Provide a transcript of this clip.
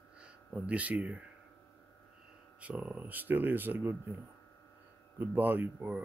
on this year. So still is a good, you know, good value for